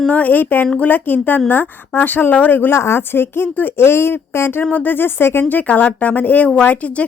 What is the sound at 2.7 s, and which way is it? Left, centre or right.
Speech, left.